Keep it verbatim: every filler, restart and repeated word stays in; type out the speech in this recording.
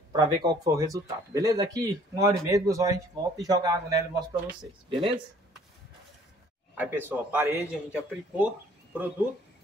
Pra ver qual foi o resultado, beleza? Aqui, uma hora e meia, duas horas a gente volta e joga água nela e mostro pra vocês, beleza? Aí, pessoal, a parede, a gente aplicou o produto.